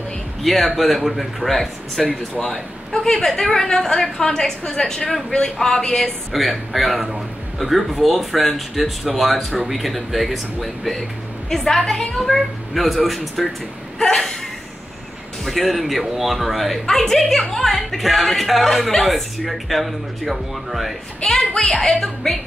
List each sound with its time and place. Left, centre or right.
0.4 s a man's voice: centre
6.3 s a man's voice: centre
13.9 s a woman's voice: centre
15.4 s a man's voice: centre
16.8 s a man's voice: centre
21.2 s a woman's voice: centre